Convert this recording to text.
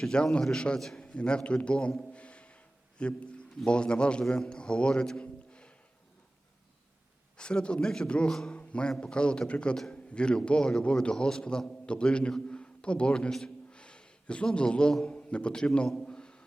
Явно грішать і нехтують Богом, і богозневажливо говорять. Серед одних і других має показувати приклад віри в Бога, любові до Господа, до ближніх, побожність. І злом за зло не потрібно.